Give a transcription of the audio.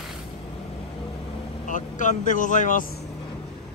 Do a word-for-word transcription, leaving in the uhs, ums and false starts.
圧巻でございます。